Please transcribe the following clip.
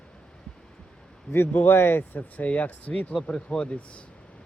Відбувається це, як світло приходить.